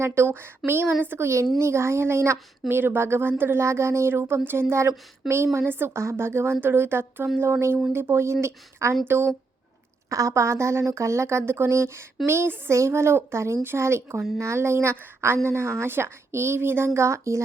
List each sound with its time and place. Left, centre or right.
0.0 s speech: right
10.1 s speech: right